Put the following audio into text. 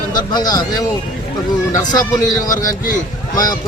సందర్భంగా మేము నర్సాపూర్ నియోజకవర్గానికి మా